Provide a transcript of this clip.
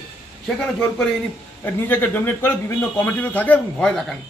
সেখানে জোর করে ইনি নিজেকে ডমিনেট করে বিভিন্ন কমিটিতে থাকে এবং ভয় দেখান।